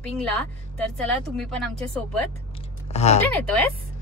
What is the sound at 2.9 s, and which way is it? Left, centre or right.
Speech, left.